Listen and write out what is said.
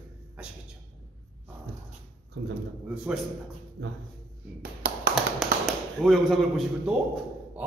아시겠죠? 감사합니다. 오늘 수고하셨습니다. 아. 이 영상을 보시고 또.